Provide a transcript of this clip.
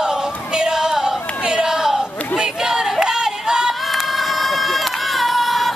It all, it all. We could have had it all.